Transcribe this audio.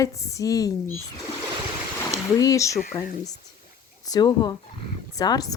Граційність, вишуканість цього царського.